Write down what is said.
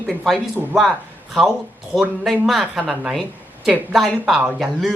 เป็นไฟต์พิสูจน์ว่าเขาทนได้มากขนาดไหน เจ็บได้หรือเปล่าอย่าลืม